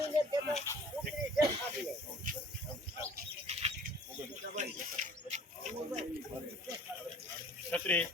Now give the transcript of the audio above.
36.